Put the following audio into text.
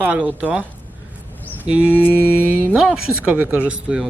Palą to i no wszystko wykorzystują.